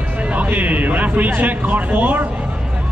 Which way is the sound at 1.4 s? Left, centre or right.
Right.